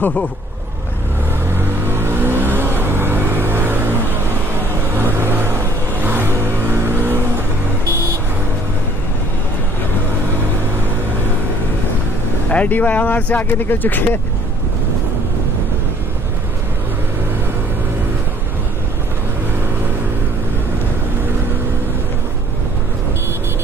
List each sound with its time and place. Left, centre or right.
1.6 s vehicle: right
12.4 s speech: left